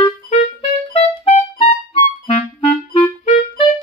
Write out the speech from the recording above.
(no speech)